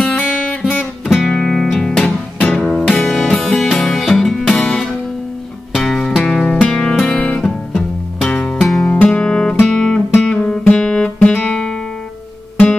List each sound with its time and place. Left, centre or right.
0.5 s guitar: centre
1.0 s music: centre
1.3 s music: centre
8.8 s guitar: centre
11.1 s music: centre